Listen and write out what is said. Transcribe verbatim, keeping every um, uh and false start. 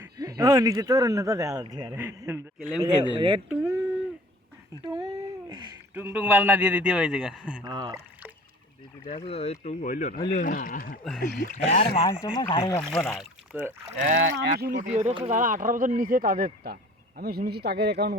ও নিচে তোর অন্যতা দেখা যাচ্ছে আরে। কেলেম খেয়ে দেবে। টুং টুং। টুং টুং বাজনা দিয়ে দিতে হয় জায়গা। হ্যাঁ। দিদি দেখো ওই টুং হইলো না। হইলো না আর মান সম্মান সারে সভ্য না। আমি শুনেছি ওটা তো যারা আঠারো বছর নিচে তাদেরটা আমি শুনেছি তাদের অ্যাকাউন্ট।